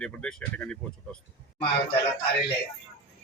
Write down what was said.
प्रदेश या ठिकाणी पोहोचत असतो. महाविद्यालयात आलेले आहेत.